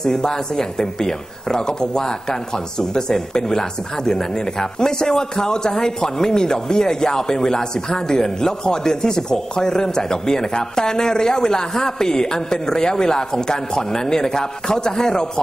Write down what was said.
ซื้อบ้านซะอย่างเต็มเปี่ยม เราก็พบว่าการผ่อน 0%เป็นเวลา 15 เดือนนั้นเนี่ยนะครับไม่ใช่ว่าเขาจะให้ผ่อนไม่มีดอกเบี้ยยาวเป็นเวลา 15 เดือน แล้วพอเดือนที่ 16 ค่อยเริ่มจ่ายดอกเบี้ยนะครับแต่ในระยะเวลา 5 ปี อันเป็นระยะเวลาของการผ่อนนั้นเนี่ยนะครับเขาจะให้เราผ่อน